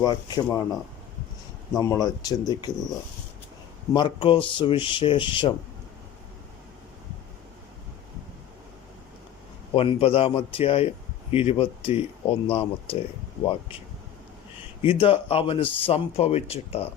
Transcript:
വാക്യമാണ് നമ്മൾ ചിന്തിക്കുന്നത്. മർക്കോസ് സുവിശേഷം 9-ാം അധ്യായം 21-ാമത്തെ വാക്യം. ഇത് അവന് സംഭവിച്ചിട്ട്.